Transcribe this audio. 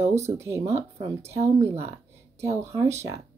Those who came up from Tel Melah, Tel Harsha,